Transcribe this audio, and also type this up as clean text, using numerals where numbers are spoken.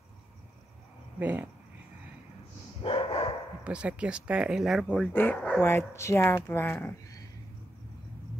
Vean. Pues aquí está el árbol de guayaba.